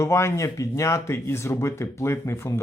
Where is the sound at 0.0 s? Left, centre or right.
Left.